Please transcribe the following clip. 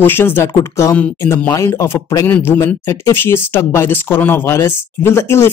Questions that could come in the mind of a pregnant woman that if she is stuck by this coronavirus, will the ill